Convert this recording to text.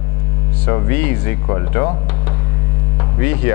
So V is equal to V here.